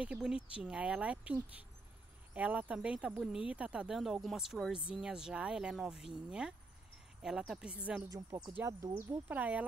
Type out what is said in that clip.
Que bonitinha, ela é pink. Ela também tá bonita, tá dando algumas florzinhas já, ela é novinha. Ela tá precisando de um pouco de adubo para ela.